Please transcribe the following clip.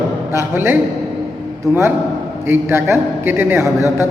তাহলে তোমার এই টাকা কেটে নেওয়া হবে। অর্থাৎ।